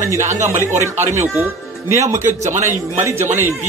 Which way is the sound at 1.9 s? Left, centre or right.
Right.